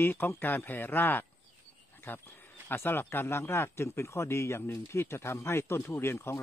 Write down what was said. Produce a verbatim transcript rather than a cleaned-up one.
ของการแผ่ราก นะครับ สำหรับการล้างรากจึงเป็นข้อดีอย่างหนึ่งที่จะทำให้ต้นทุเรียนของ